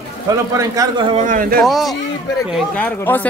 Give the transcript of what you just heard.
Solo por encargo se van a vender. Oh. Sí, pero por encargo. O sea,